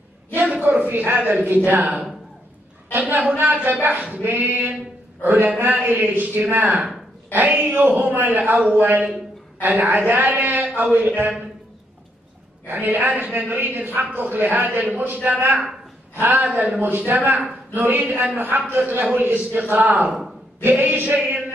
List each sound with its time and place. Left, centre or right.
0.3 s a sound: right
0.7 s a man's voice: right
3.1 s a man's voice: right
12.6 s a man's voice: right
16.3 s a man's voice: right